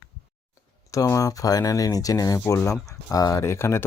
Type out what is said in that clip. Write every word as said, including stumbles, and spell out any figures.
তো আমরা ফাইনালি নিচে নেমে পড়লাম। আর এখানে তো।